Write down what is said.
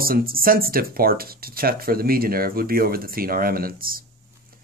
Sensitive part to check for the median nerve would be over the thenar eminence.